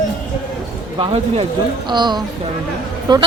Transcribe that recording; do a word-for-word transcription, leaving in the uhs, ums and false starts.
বাংলা তিনি একজন। ও। তেরো জন। টোটাল।